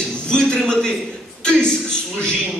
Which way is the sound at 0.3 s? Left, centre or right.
Centre.